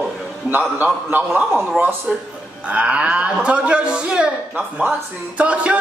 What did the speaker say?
Not when I'm on the roster. Ah, talk your shit. Not from my team. Talk your